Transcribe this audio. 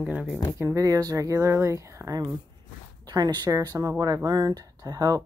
I'm going to be making videos regularly. I'm trying to share some of what I've learned to help.